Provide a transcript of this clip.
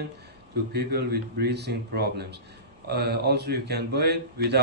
to people with breathing problems. Also, you can buy it without.